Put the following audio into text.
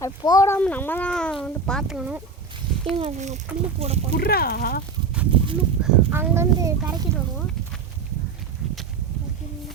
அது போடாமல் நம்ம தான் வந்து பார்த்துக்கணும். இருங்க, நான் புல்லு போட போகிறோம். புர்ரா. அங்கேருந்து கரைக்கிட்டு வருவோம்.